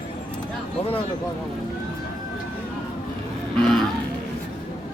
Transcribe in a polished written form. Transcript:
হবে না, হলে।